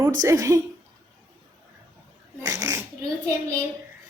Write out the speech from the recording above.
Roots ఏవి? Roots ఏం లేవు.